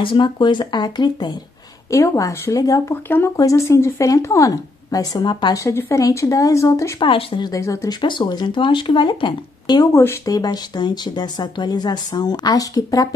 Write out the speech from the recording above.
Mais uma coisa a critério. Eu acho legal porque é uma coisa assim diferentona. Vai ser uma pasta diferente das outras pastas, das outras pessoas. Então, acho que vale a pena. Eu gostei bastante dessa atualização. Acho que para